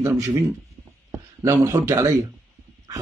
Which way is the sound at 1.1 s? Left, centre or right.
Right.